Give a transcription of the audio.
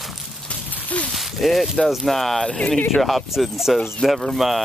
It does not. And he drops it and says, never mind.